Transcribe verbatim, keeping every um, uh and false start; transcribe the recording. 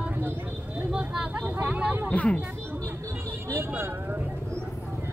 mười một giờ các sáng.